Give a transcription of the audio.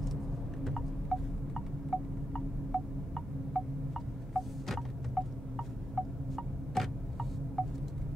(no speech)